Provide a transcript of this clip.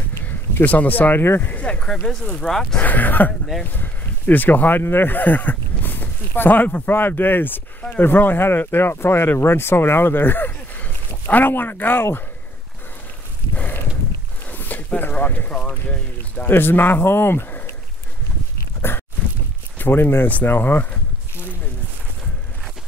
Just on the side here. See that crevice of those rocks? Right in there. You just go hide in there. 5 for 5 days. They probably had to wrench someone out of there. I don't want to go. You find a rock to crawl under and you just die. This is my home. 20 minutes now, huh? 20 minutes.